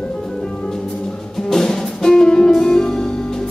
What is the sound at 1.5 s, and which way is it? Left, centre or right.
Music, centre.